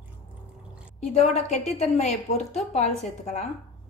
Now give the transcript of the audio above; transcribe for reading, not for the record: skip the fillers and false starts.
இதோட கெட்டித்தன்மையை பொறுத்து பால் சேர்த்துக்கலாம்.